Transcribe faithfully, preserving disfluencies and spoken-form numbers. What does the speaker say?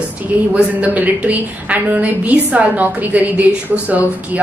ठीक है, he was in the military and उन्होंने बीस साल नौकरी करी, देश को सर्व किया।